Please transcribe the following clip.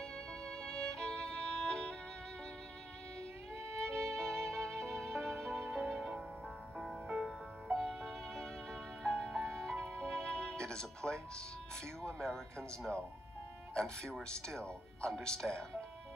It is a place few Americans know and fewer still understand.